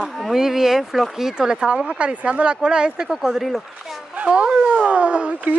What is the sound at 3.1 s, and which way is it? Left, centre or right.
Speech, centre.